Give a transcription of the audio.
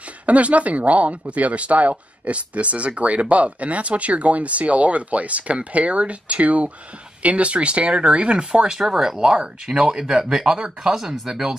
And there's nothing wrong with the other style. This is a grade above, and that's what you're going to see all over the place compared to industry standard or even Forest River at large. You know, the other cousins that build